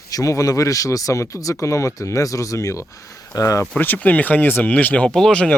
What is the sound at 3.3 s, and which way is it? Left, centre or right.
Speech, left.